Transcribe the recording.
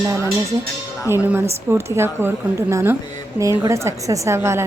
ఉండాలనేసి నేను మనస్ఫూర్తిగా కోరుకుంటున్నాను. నేను కూడా సక్సెస్ అవ్వాలని.